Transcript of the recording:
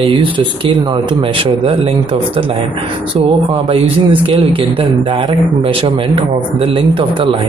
Used a scale in order to measure the length of the line. So by using the scale we get the direct measurement of the length of the line.